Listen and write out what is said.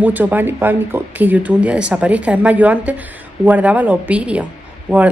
Mucho pánico que YouTube un día desaparezca. Es más, yo antes guardaba los vídeos.